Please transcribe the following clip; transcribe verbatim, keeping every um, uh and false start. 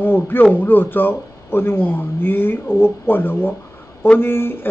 Òbí òun lóòótọ́, ó ní wọn ò ní owó púpọ̀ lọ́wọ́. Ó ní.